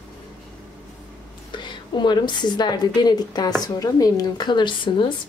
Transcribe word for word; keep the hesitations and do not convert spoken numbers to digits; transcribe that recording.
Umarım sizler de denedikten sonra memnun kalırsınız.